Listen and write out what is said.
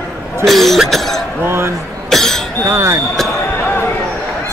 2, 1, time.